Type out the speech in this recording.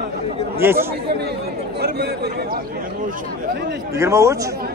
Nechi? 23.